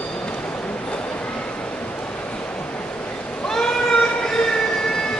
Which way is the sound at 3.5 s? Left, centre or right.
Centre.